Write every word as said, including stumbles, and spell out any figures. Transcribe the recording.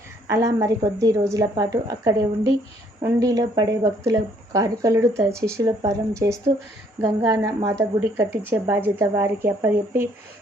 అలా మరికొద్ది రోజుల పాటు అక్కడే ఉండి హుండీలో పడే భక్తుల కానుకలను తన శిష్యుల పరం చేస్తూ గంగా మాత గుడి కట్టించే బాధ్యత వారికి అప్పచెప్పి.